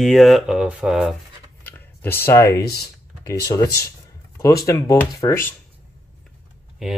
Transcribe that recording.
Of the size. Okay, so let's close them both first. And